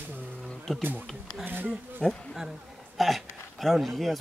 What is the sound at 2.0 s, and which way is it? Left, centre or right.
Speech, centre.